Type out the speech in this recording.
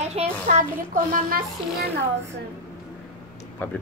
A gente fabricou uma massinha nova.